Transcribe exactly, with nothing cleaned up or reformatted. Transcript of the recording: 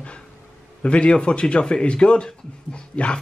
The video footage of it is good. You have